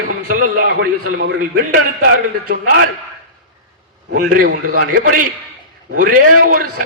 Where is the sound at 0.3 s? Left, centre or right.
Right.